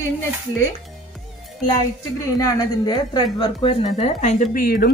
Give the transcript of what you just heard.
Green നെറ്റില് light green ആണ് ഇതിന്റെ thread work വരുന്നത്. അതിന്റെ ബീഡും.